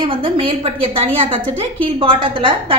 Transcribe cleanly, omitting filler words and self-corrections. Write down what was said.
வந்து மேல் பட்டியை தனியாக தச்சுட்டு கீழ் பாட்டத்தில்.